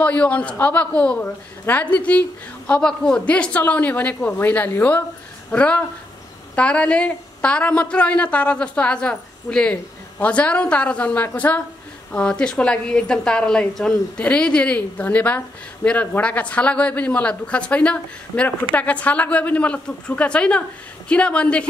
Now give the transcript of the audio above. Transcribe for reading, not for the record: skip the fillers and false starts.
यो अबको राजनीति, अबको देश चलाउने भनेको महिलाले हो। र ताराले तारा मात्र होइन, तारा जस्तो आज उसले हजारौँ तारा जन्माएको छ। त्यसको लागि एकदम तारालाई झन् धेरै धेरै धन्यवाद। मेरा घोडाका छाला गए पनि मलाई दुःख छैन, मेरा खुट्टाका छाला गए पनि मलाई दुःख छैन, किनभनेदेखि।